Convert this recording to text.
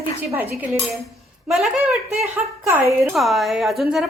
तिची भाजी केलेली आहे. मला काय वाटतंय, हा काय काय अजून जरा.